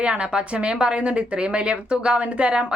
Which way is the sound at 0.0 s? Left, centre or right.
Right.